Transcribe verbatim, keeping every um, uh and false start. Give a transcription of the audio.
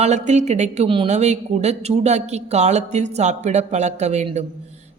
காலத்தில் கிடைக்கும் உணவை கூட சூடாக்கி காலத்தில் சாப்பிட பழக்க வேண்டும்.